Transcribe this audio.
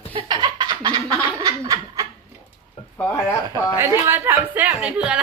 มัน พอแล้วพอแล้ว ไอ้ที่ว่าทำแซ่บนี่คืออะไร